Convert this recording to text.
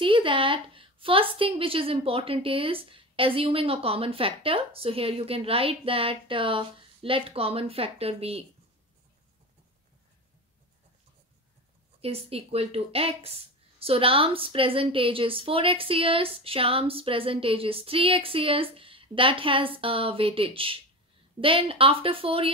See that first thing which is important is assuming a common factor. So here you can write that let common factor be is equal to x. So Ram's present age is 4x years, Shyam's present age is 3x years. That has a weightage. Then after 4